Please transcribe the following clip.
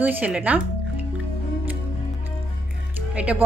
দুই ছেলে না? এটা।